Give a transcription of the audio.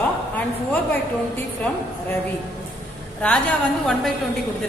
And 4/20 from Ravi. Raja வந்து 1/20.